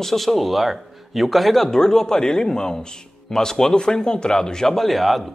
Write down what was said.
Seu celular e o carregador do aparelho em mãos. Mas quando foi encontrado já baleado,